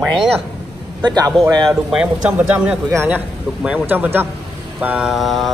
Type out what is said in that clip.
Mé nhá. Tất cả bộ này là đục mé 100% nhá quý khách hàng nhá, đục mé 100%. Và.